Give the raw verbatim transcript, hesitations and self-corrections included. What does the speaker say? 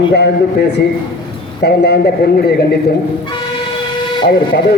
தாழ்ந்து பேசி தரம் தாழ்ந்த பொன்முடியை கண்டித்தும் அவர் பதவி.